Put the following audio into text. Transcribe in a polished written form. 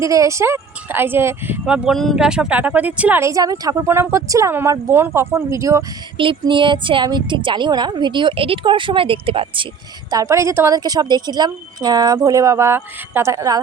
মন্দিরে এসে এই যে আমার বোনরা সব টাটা করে দিচ্ছিলো, আর এই যে আমি ঠাকুর প্রণাম করছিলাম, আমার বোন কখন ভিডিও ক্লিপ নিয়েছে আমি ঠিক জানিও না, ভিডিও এডিট করার সময় দেখতে পাচ্ছি। তারপরে এই যে তোমাদেরকে সব দেখিয়ে দিলাম, ভোলে বাবা, রাধা।